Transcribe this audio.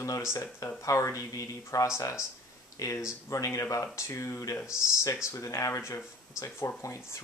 You'll notice that the PowerDVD process is running at about 2 to 6 with an average of, looks like 4.3.